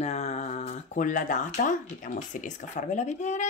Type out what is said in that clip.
Con la data, vediamo se riesco a farvela vedere.